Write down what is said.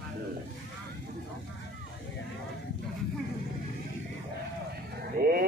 ดี